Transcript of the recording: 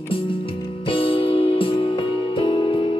(no speech)